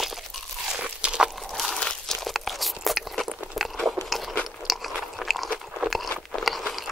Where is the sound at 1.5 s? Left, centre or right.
Centre.